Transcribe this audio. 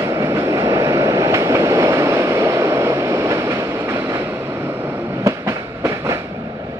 (no speech)